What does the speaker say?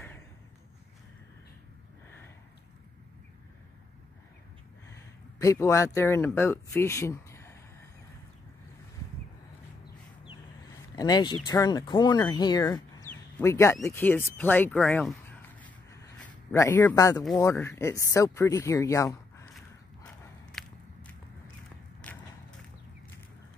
People out there in the boat fishing. And as you turn the corner here, we got the kids' playground right here by the water. It's so pretty here, y'all.